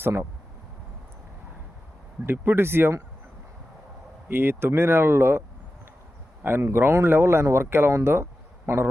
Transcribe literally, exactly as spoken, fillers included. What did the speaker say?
Deputy CM ఈ తొమ్మిది నెలల్లో ఆయన గ్రౌండ్ లెవెల్ ఆయన వర్క్ ఎలా ఉందో మనం.